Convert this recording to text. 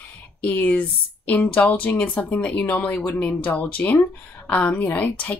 is indulging in something that you normally wouldn't indulge in. You know,